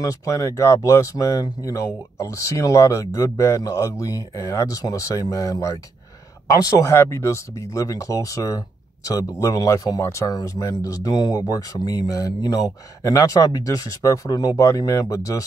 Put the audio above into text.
On this planet, God bless, man. You know, I've seen a lot of good, bad, and the ugly. And I just want to say, man, like, I'm so happy just to be living closer to living life on my terms, man. Just doing what works for me, man. You know, and not trying to be disrespectful to nobody, man, but just